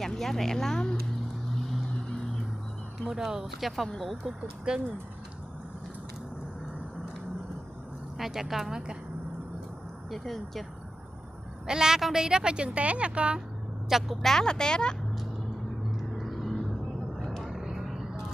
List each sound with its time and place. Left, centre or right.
0.0 s speech: centre
3.0 s speech: centre
3.7 s speech: centre
4.7 s speech: centre
8.2 s speech: centre
10.1 s speech: centre
11.6 s speech: centre
13.8 s speech: centre
14.2 s speech: centre
16.0 s vehicle: centre